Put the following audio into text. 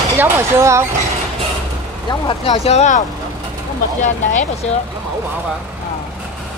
Cái giống hồi xưa không? Giống thịt hồi xưa phải không? Có mịt trên là ép hồi xưa. Nó mẫu một à.